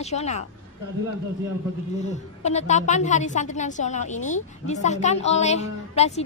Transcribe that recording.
Nasional. Penetapan Hari Santri Nasional ini disahkan oleh Presiden.